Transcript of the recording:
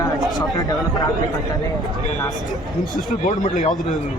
Software developer ಆಗಬೇಕಂತಾನೆ ನನ್ನ ಆಸೆ. ನಿಮ್ಮ sister gold medal ಯಾವ್ದು?